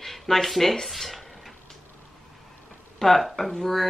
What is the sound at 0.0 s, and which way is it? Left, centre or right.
Speech, centre.